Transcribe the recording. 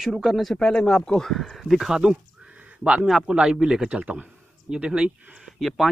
शुरू करने से पहले मैं आपको दिखा दूं, बाद में आपको लाइव भी लेकर चलता हूं। ये देख लें, ये 5।